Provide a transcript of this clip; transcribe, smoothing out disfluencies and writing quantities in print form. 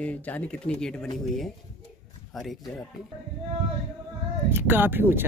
जाने कितनी गेट बनी हुई है हर एक जगह पे, काफ़ी ऊंचा।